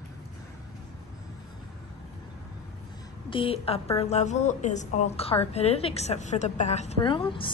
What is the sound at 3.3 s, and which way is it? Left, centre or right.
A woman's voice, centre.